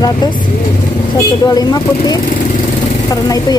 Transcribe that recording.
100, 125 putih. Karena itu ya.